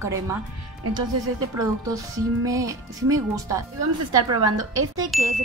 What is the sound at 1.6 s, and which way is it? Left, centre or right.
A woman's voice, centre.